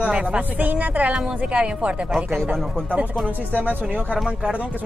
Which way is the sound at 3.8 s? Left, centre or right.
Right.